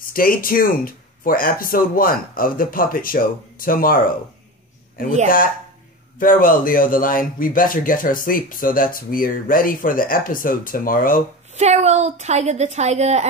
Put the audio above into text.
Stay tuned for episode 1 of The Puppet Show tomorrow. And with that, farewell, Leo the Lion. We better get our sleep so that we are ready for the episode tomorrow. Farewell, Tiger the Tiger.